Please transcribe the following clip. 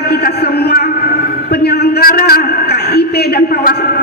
Kita semua penyelenggara KIP dan